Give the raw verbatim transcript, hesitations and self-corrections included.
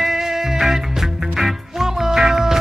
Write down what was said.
Woman.